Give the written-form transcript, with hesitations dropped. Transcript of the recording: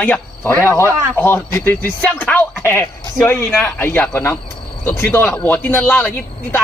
哎呀，昨天哦，对对对，烧烤，哎，所以呢，哎呀，可能都吃多了，我今天拉了一大。